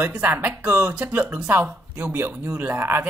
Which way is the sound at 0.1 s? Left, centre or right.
Centre.